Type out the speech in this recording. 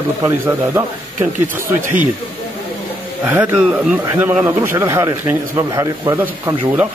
ال palissade هذا كان كيتخصو يتحيد. حنا ما غنهضروش على الحريق، يعني أسباب الحريق وهذا تبقى مجهولة.